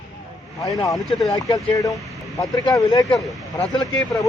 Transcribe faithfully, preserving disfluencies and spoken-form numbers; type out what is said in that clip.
ఆయన అనుచిత వ్యాఖ్యలు చేయడం, పత్రికా విలేకరులు ప్రజలకి ప్రభు.